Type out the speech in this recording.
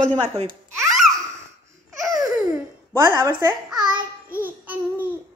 જલ્દી માર ખાવી. બોલ, આવડશે? RENE.